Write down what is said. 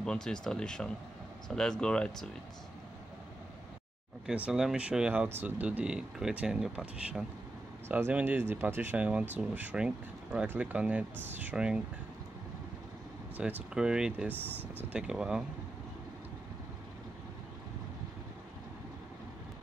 Ubuntu installation. So let's go right to it. Okay, so let me show you how to do the creating a new partition. So assuming this is the partition you want to shrink, right click on it, shrink. So it will query this, it will take a while.